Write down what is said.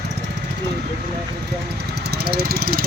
ఈ భోజన ప్రోగ్రాం.